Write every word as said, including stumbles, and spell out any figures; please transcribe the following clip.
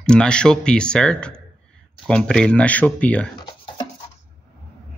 Na Shopee, certo? Comprei ele na Shopee, ó.